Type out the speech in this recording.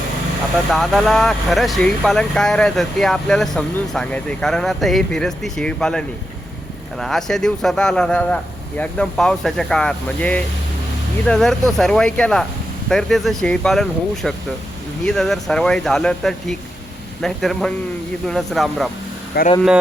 आता दादाला खरं शेळीपालन काय राहतं ते आपल्याला समजून सांगायचं आहे, कारण आता हे फिरस्ती शेळीपालन आहे आणि अशा दिवसात आला दादा एकदम पावसाच्या काळात, म्हणजे इथं जर तो सर्वाई केला तर त्याचं शेळीपालन होऊ शकतं. इथं जर सर्वाई झालं तर ठीक, नाहीतर मग इथूनच रामराम. कारण.